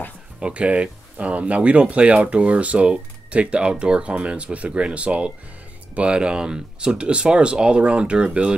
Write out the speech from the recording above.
Okay. Now we don't play outdoors, so take the outdoor comments with a grain of salt. But so as far as all around durability,